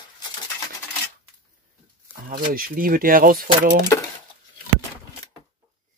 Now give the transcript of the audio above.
Aber ich liebe die Herausforderung.